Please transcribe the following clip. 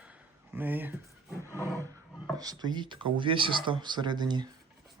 В неї стоїть така увесиста всередині.